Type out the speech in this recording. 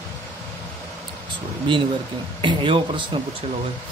Been working, એવો પ્રશ્ન પૂછેલો હોય.